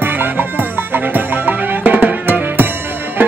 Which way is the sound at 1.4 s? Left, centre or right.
Right.